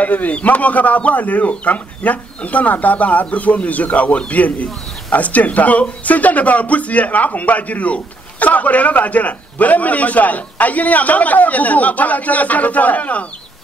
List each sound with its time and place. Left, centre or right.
0.0 s speech: left